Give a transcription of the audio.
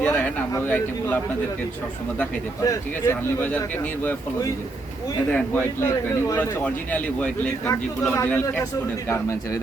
দিয়ে রাখেন, আমরা ওই আইটেমগুলো আপনাদেরকে সবসময় দেখাইতে পারি, ঠিক আছে? হালনি বাজারকে নির্ভয়ে ফলো দিবেন। এই দেখেন white leg pant, এগুলো হচ্ছে originally white leg pant, যেগুলো অরিজিনাল এক্সপোর্টের গার্মেন্টসের।